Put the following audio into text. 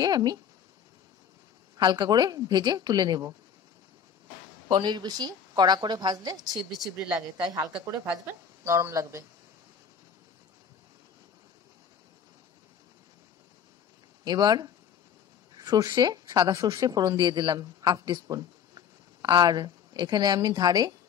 আমি হালকা করে ভেজে তুলে নেব। পনির বেশি কড়া করে ভাজলে ছিবড়ি ছিবড়ি লাগে, তাই হালকা করে ভাজবেন, নরম লাগবে। এবার সর্ষে, সাদা সর্ষে ফোড়ন দিয়ে দিলাম হাফ টিস্পুন। আর এখানে আমি ধারে